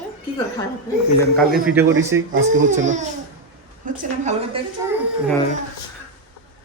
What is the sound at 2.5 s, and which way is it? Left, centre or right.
A woman's voice, right.